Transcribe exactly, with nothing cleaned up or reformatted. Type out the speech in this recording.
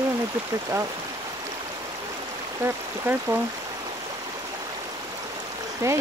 Don't let you freak out. Be careful. There.